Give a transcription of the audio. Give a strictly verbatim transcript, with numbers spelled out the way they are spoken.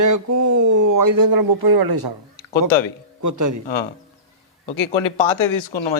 కు ఐదు వందల ముప్పై పడ్డాయి సార్. కొత్తవి? కొత్తది. ఆ. ఓకే, కొన్ని పాత తీసుకున్నాం.